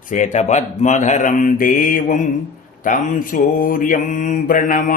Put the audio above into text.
శ్వేతపద్మధరం దేవం తం సూర్యం.